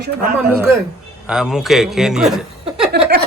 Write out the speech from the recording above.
আমার মুখে। হ্যাঁ, মুখে খেয়ে নিয়েছে।